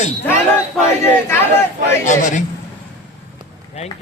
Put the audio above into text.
झालंच पाहिजे, झालंच पाहिजे. आभारी.